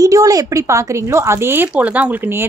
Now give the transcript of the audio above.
வீடியோவில் எப்படி பார்க்குறீங்களோ அதே போல் தான் உங்களுக்கு நேர்.